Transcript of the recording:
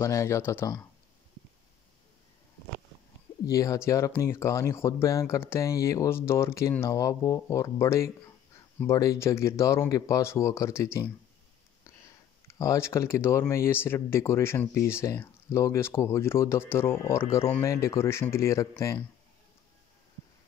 बनाया जाता था। ये हथियार अपनी कहानी ख़ुद बयान करते हैं। ये उस दौर के नवाबों और बड़े बड़े जागीरदारों के पास हुआ करती थी। आजकल के दौर में ये सिर्फ डेकोरेशन पीस है। लोग इसको हुजरों, दफ्तरों और घरों में डेकोरेशन के लिए रखते हैं।